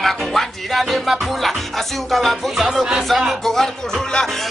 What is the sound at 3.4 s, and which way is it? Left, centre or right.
Speech, centre.